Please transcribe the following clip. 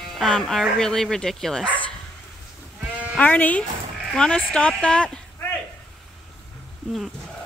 Are really ridiculous. Arnie, want to stop that? Hey.